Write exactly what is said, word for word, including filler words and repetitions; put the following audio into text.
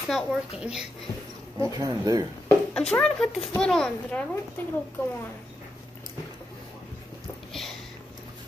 It's not working. What are you trying to do? I'm trying to put this lid on, but I don't think it'll go on.